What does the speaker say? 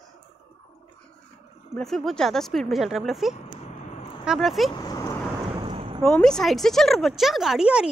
ब्लफी बहुत ज़्यादा स्पीड में चल रहा है ब्लफी। हाँ ब्लफी, रोमी साइड से चल रहा बच्चा, गाड़ी आ रही।